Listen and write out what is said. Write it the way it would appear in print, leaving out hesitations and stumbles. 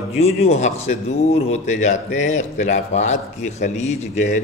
ज्यों ज्यों हक़ से दूर होते जाते हैं, इख्तिलाफ़ात की खलीज गहरी।